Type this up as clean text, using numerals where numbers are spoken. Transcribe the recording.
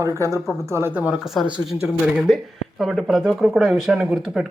మరియు కేంద్ర ప్రభుత్వాలు అయితే మరొకసారి సూచించడం జరిగింది. కాబట్టి ప్రతి ఒక్కరు కూడా ఈ విషయాన్ని గుర్తుపెట్టుకు.